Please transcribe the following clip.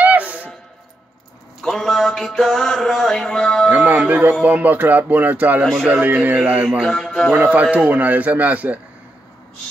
Con la chitarra in mano. Yeah, man, big up Bomba Clap, Bona Tale, Mussolini, like, man. Buona Fortuna, you see me I say.